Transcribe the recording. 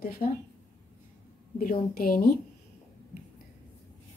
بلون تاني.